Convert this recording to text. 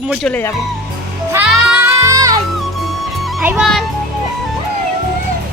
চলে যাবো। High high বল।